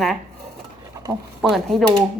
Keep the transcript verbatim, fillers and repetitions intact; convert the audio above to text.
นะ เปิดให้ดู